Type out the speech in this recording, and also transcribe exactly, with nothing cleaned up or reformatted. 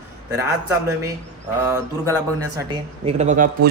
तर आज चाललोय मी अं, दुर्गाला बघण्यासाठी. इकडे बघा पूजा.